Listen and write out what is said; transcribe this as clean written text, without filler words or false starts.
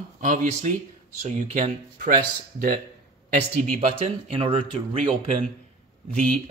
Obviously, so you can press the STB button in order to reopen the